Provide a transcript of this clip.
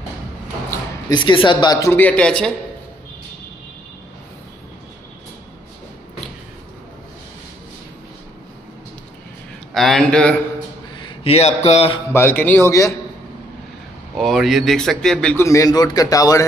इसके साथ बाथरूम भी अटैच है। एंड ये आपका बालकनी हो गया और ये देख सकते हैं बिल्कुल मेन रोड का टावर है।